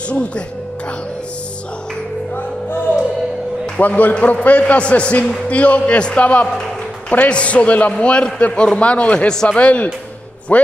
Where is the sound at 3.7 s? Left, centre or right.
Left.